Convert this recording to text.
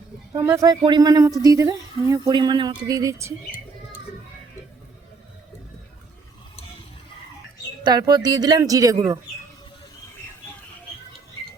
তোমরা সবাই পরিমাণের মতো দিয়ে দেবে, আমিও পরিমাণের মতো দিয়ে দিচ্ছি। তারপর দিয়ে দিলাম জিরে গুঁড়ো।